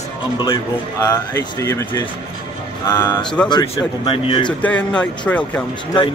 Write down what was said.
Unbelievable. HD images. So that's very simple menu. It's a day and night trail cam. Day